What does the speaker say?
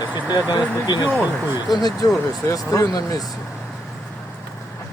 Чисто я з вами спокійно спілкуюся. Ти не дергайся, я стою на місці.